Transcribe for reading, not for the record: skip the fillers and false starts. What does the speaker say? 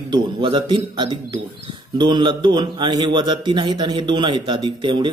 2, वजा 3 अधिक 2, 2ला 2 आणि हे वजा 3 आहेत आणि हे 2 आहेत अधिक, त्यामुळे.